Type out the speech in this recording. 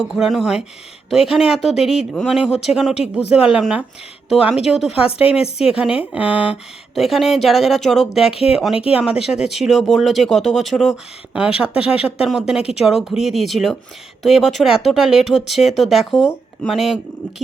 ঘোরানো হয়। তো এখানে এত দেরি মানে হচ্ছে কেন ঠিক বুঝতে পারলাম না। তো আমি যেহেতু ফার্স্ট টাইম এসেছি এখানে, তো এখানে যারা যারা চড়ক দেখে অনেকেই আমাদের সাথে ছিল, বললো যে গত বছরও 7টা 7:30টার মধ্যে নাকি চড়ক ঘুরিয়ে দিয়েছিল। তো এবছর এতটা লেট হচ্ছে। তো দেখো মানে কি।